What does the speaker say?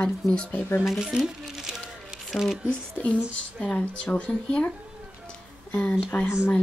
Of newspaper magazine. So this is the image that I've chosen here, and I have my